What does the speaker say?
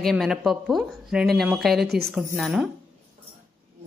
అలాగే మినపప్పు, 2 నిమ్మకాయలు తీసుకుంటున్నాను.